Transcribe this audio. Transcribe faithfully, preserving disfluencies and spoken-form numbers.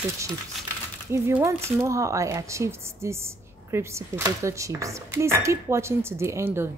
Chips. If you want to know how I achieved this crispy potato chips, please keep watching to the end of.